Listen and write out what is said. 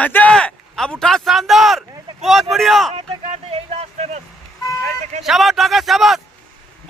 अब उठा शानदार, बहुत बढ़िया, शाबाश ढाका शाबाश।